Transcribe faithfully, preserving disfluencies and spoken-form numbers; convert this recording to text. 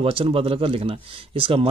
वचन बदलकर लिखना। इसका।